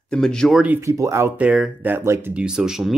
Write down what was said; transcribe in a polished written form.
The majority of people out there that like to do social